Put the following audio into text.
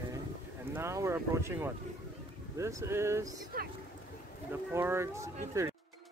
And now we're approaching what? This is the park's eatery.